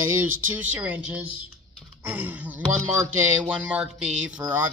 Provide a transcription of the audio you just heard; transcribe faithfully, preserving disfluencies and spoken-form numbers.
I used two syringes, one marked A, one marked B for obvious.